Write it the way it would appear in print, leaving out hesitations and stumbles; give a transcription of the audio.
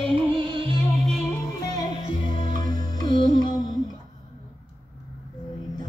Yêu kính mẹ cha thương ông.